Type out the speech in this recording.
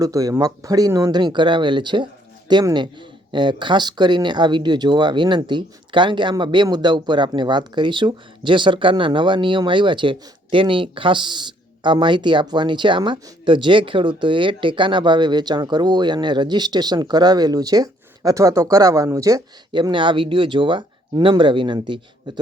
ખેડૂતોએ મગફળી નોંધણી કરાવેલ છે તેમને ખાસ કરીને આ વિડીયો જોવા વિનંતી, કારણ કે આમાં બે મુદ્દા ઉપર આપણે વાત કરીશું. જે સરકારના નવા નિયમ આવ્યા છે તેની ખાસ આ માહિતી આપવાની છે આમાં. તો જે ખેડૂતોએ ટેકાના ભાવે વેચાણ કરવું હોય અને રજિસ્ટ્રેશન કરાવેલું છે અથવા તો કરાવવાનું છે, એમને આ વિડીયો જોવા નમ્ર વિનંતી. તો.